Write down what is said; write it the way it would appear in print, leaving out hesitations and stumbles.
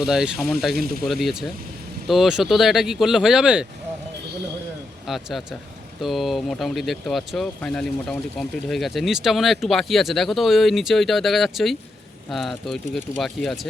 সত্যদা এই সামনটা কিন্তু করে দিয়েছে। তো সত্যদা এটা কি করলে হয়ে যাবে? আচ্ছা আচ্ছা, তো মোটামুটি দেখতে পাচ্ছ ফাইনালি মোটামুটি কমপ্লিট হয়ে গেছে। নিচটা মনে হয় একটু বাকি আছে, দেখো তো ওই নিচে ওইটা দেখা যাচ্ছে ওই, হ্যাঁ, তো ওইটুকু একটু বাকি আছে।